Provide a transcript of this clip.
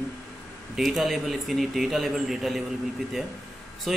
Data label, if you need data label, data label will be there. So